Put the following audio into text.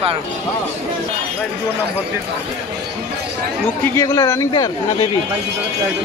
মুখী কি এগুলো রানিং পেয়ার না বেবি?